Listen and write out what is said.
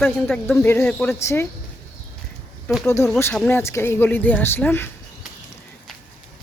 কিন্তু একদম বের হয়ে পড়েছি, টোটো ধরবো সামনে। আজকে এই গলি দিয়ে আসলাম।